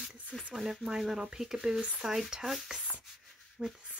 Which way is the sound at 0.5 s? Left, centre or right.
Centre.